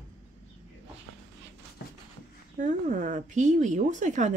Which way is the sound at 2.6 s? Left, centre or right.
Right.